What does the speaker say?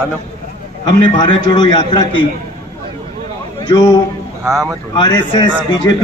हमने भारत जोड़ो यात्रा की, जो RSS BJP.